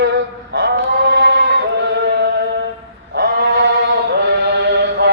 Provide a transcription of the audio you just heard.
Ave, Ave.